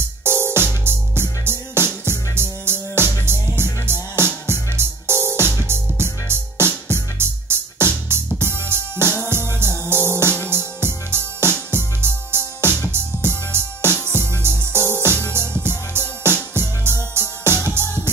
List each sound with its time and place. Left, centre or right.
0.2 s music: right